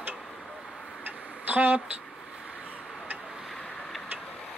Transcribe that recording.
30.